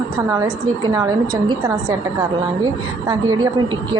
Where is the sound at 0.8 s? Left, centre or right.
Centre.